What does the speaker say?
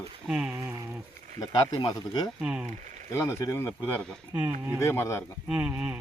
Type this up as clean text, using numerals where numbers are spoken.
ம் ம் இந்த கார்த்திகை மாதத்துக்கு எல்லாம் அந்த செடியெல்லாம் இந்த இப்படி தான் இருக்கும். இதே மாதிரி தான் இருக்கும். ம் ம்.